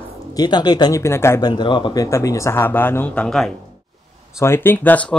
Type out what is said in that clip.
Kitang-kita niyo pinagkaiba ng dalawa pag pinagtabi niyo sa haba ng tangkay. So I think that's all.